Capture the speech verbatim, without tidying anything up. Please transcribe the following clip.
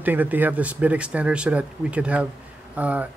Thing that they have this bit extender so that we could have uh,